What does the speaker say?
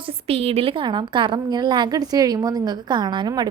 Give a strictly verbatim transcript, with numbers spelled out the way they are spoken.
സ്പീഡിൽ കാണാം, കാരണം ഇങ്ങനെ ലാഗ് അടിച്ച് കഴിയുമ്പോൾ നിങ്ങൾക്ക് കാണാനും മടി.